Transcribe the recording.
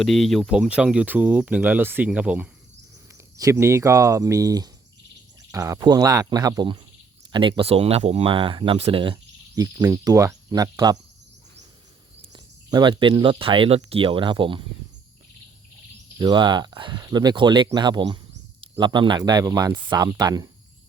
วัสดีอยู่ผมช่อง YouTube 100รถซิ่งครับผม คลิปนี้ก็มี พ่วงลากนะครับผม อเนกประสงค์นะครับผมมานำเสนออีกหนึ่งตัวนะครับ ไม่ว่าจะเป็นรถไถรถเกี่ยวนะครับผม หรือว่ารถแมคโครเล็กนะครับผม รับน้ำหนักได้ประมาณ 3 ตัน